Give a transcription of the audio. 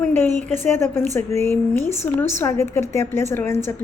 मंडळी, कसे आहात आपण सगळे? मी सुलू स्वागत करते आपल्या सर्वांचं.